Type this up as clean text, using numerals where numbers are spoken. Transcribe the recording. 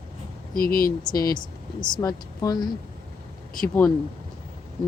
이게 이제 스마트폰 기본.